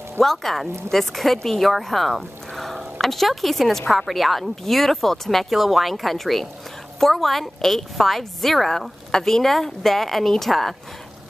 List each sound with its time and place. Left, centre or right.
0.2 s a woman's voice: centre